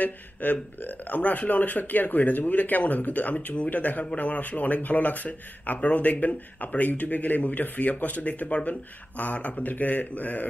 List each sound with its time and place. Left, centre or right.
0.0 s speech: left